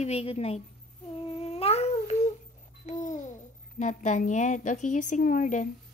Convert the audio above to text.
Baby, good night. No, baby. Not done yet. Okay, you sing more then.